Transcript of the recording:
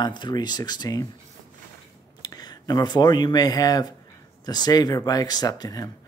3:16. Number four, you may have the Savior by accepting him.